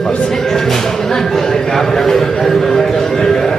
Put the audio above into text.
পারছি।